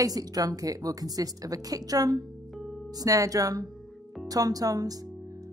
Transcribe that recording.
Basic drum kit will consist of a kick drum, snare drum, tom-toms,